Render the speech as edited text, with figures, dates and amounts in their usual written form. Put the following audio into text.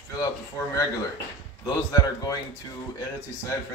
Fill out the form regular. Those that are going to Eretz Israel for